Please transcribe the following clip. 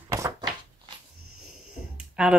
Out